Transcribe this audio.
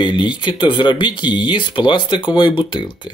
Лійки, то зробіть її з пластикової бутилки.